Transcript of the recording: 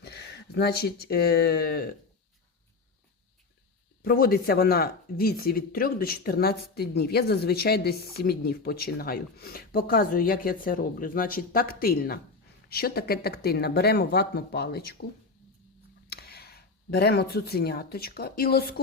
Значить, проводиться вона в віці від 3 до 14 днів. Я зазвичай десь з 7 днів починаю. Показую, як я це роблю. Значить, тактильна. Що таке тактильна? Беремо ватну паличку, беремо цуценяточка і лоскуточок.